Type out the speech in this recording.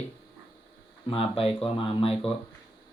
మా అబ్బాయికో మా అమ్మాయికో.